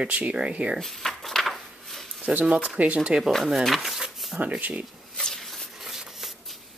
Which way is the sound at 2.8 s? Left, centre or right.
Right.